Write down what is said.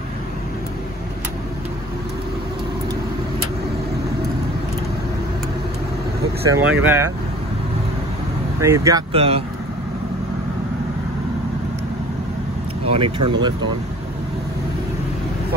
Hooks in like that. Now you've got the, oh, I need to turn the lift on.